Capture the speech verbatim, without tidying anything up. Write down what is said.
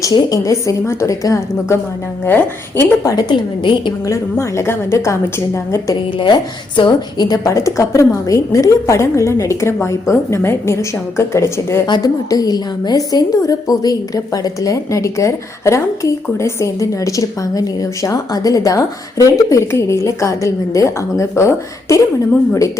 இந்த சினிமா துறைக்கு அறிமுகமானாங்க. இந்த படத்துல வந்து இவங்கள ரொம்ப அழகா வந்து காமிச்சிருந்தாங்க திரையில. ஸோ இந்த படத்துக்கு அப்புறமாவே நிறைய படங்கள்ல நடிக்கிற வாய்ப்பு நம்ம நிரோஷாவுக்கு கிடைச்சது. அது மட்டும் இல்லாம செந்தூர பூவேங்கிற படத்துல நடிகர் ராம்கி கூட சேர்ந்து நடிச்சிருப்பாங்க நிரோஷா. அதுல தான் ரெண்டு பேருக்கு இடையில காதல் வந்து அவங்க இப்போ திருமணமும் முடித்து.